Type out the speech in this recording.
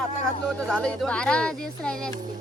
12 दिवस राहिले असतील.